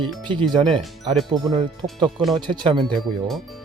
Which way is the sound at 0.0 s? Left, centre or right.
Centre.